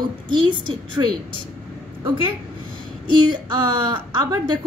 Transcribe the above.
East trade. Okay, আবার দেখো।